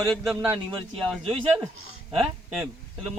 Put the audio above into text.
એકદમ નાની મરચી આવે, જોઈ છે ને? હે, એમ એટલે.